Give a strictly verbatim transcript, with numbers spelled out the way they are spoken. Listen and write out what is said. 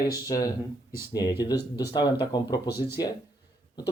Jeszcze Mhm. istnieje. Kiedy dostałem taką propozycję, no to